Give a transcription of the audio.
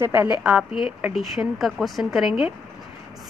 पहले आप ये एडिशन का क्वेश्चन करेंगे।